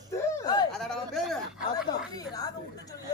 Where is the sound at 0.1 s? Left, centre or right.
Centre.